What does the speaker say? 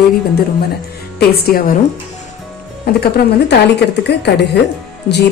Gravy வந்து ரொம்ப டேஸ்டியாக வரும். அதுக்கப்புறம் வந்து தாளிக்கிறதுக்கு கடுகு, ஜீரகம்.